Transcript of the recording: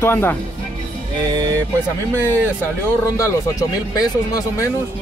Anda? Pues a mí me salió ronda los 8,000 pesos más o menos.